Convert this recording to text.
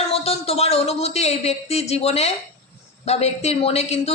মতন তোমার অনুভূতি এই ব্যক্তির জীবনে বা ব্যক্তির মনে কিন্তু।